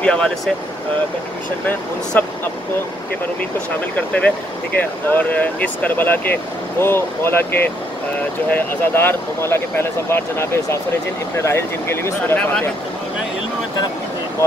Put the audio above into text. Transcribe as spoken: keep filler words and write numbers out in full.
भी हवाले से कंट्रीब्यूशन में उन सब आपको के मरहूमीन को शामिल करते हुए, ठीक है। और इस करबला के वो मौला के जो है अज़ादार, वो मौला के पहले ज़व्वार जनाब ज़ाफ़र जिन इब्न राहिल जिन के लिए भी सूरह फातिहा। इल्म में तरक्की दे।